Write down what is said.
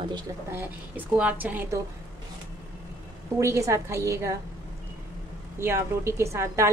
स्वादिष्ट लगता है। इसको आप चाहें तो पूड़ी के साथ खाइएगा या आप रोटी के साथ, दाल।